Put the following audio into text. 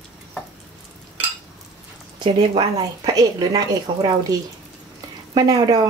จะเรียกว่าอะไร พระเอกหรือนางเอกของเราดี มะนาวดอง